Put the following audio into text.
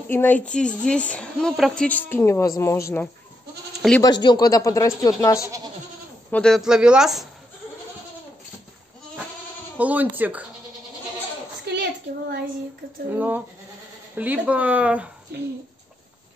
И найти здесь, ну, практически невозможно. Либо ждем, когда подрастет наш вот этот ловелас. Лунтик. С клетки вылазит, который. Но либо.